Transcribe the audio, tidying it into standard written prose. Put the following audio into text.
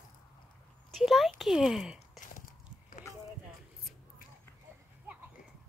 Do you like it?